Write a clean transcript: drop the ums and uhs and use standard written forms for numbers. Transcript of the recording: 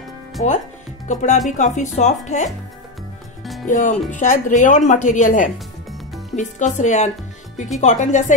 और कपड़ा भी काफ़ी सॉफ्ट है, शायद रेयॉन मटेरियल है, विस्कस रेयॉन, क्योंकि कॉटन जैसा।